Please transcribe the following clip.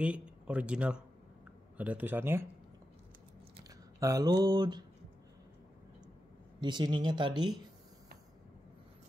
Original, ada tulisannya. Lalu di sininya tadi.